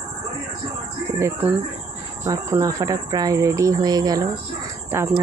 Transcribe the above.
দেখুন, আমার কুনাফাটা প্রায় রেডি হয়ে গেল। তা আপনার।